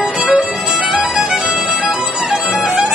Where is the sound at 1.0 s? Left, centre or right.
Right.